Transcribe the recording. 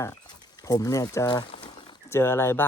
ผมเนี่ยจะ เจออะไรบ้าง